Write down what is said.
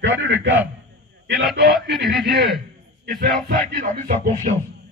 Regardez le calme. Il adore une rivière. Et c'est en ça qu'il a mis sa confiance.